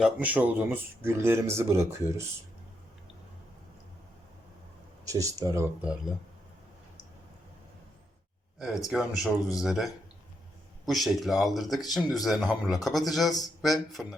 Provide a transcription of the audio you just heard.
Yapmış olduğumuz güllerimizi bırakıyoruz. Çeşitli aralıklarla. Evet, görmüş olduğunuz üzere bu şekli aldırdık. Şimdi üzerine hamurla kapatacağız ve fırına.